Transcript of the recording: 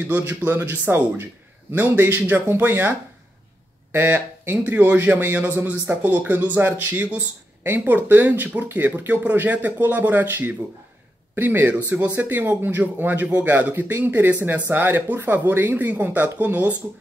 De plano de saúde. Não deixem de acompanhar. Entre hoje e amanhã nós vamos estar colocando os artigos. É importante, por quê? Porque o projeto é colaborativo. Primeiro, se você tem um advogado que tem interesse nessa área, por favor, entre em contato conosco.